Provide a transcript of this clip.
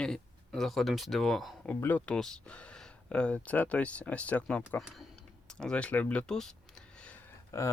І заходимо сюди у Bluetooth. Це, тобто, ось ця кнопка. Зайшли в Bluetooth.